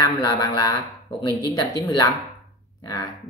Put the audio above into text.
Là bằng là 1995.